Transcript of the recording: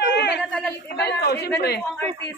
Iba na talaga, iba na po ang artista.